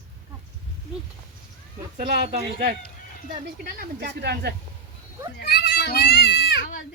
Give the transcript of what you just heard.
बरं, चला आता मग जाय. जा, बिस्किट आण ना मग. बिस्किट आण जाय. आवाज.